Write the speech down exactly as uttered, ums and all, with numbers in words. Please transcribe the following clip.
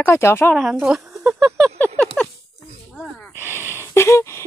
Có chỗ sao là hắn thôi.